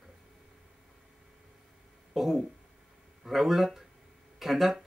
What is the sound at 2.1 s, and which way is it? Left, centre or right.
Speech, centre.